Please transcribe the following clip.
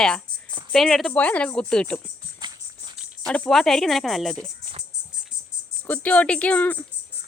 സൈനിന്റെ അടുത്ത് പോയാൽ നിനക്ക് കുത്ത് കിട്ടും. അവിടെ പോവാത്തായിരിക്കും നിനക്ക് നല്ലത്. കുത്തി ഓട്ടിക്കും.